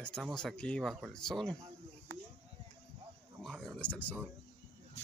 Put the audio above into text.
Estamos aquí bajo el sol. Vamos a ver dónde está el sol.